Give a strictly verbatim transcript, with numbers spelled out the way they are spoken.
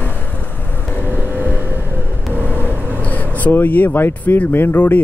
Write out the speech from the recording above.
सो, ये white field main road ही।